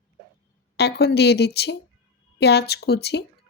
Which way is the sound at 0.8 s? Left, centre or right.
Left.